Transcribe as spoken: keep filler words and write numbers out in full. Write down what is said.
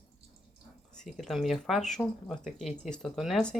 Скільки там є фаршу, ось таке тісто тонесеньке.